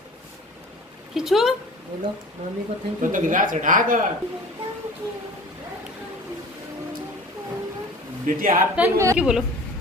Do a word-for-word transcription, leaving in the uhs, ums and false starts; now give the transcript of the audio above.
किछु बोलो मम्मी को thank you. तो गिलास हटा दो बेटी आप। की बोलो।